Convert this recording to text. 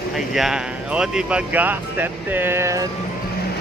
Ayan. O, di ba ga? Accepted.